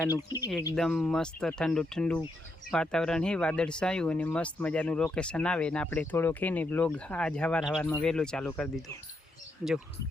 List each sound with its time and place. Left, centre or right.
0.3 s speech: centre
0.8 s speech: centre